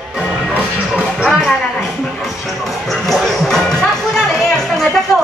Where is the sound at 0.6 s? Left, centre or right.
Right.